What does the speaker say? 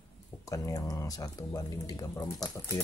Bukan yang 1:3/4, tapi